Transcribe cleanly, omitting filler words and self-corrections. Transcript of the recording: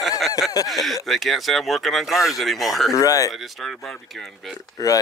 They can't say I'm working on cars anymore. Right. I just started barbecuing, but. Right.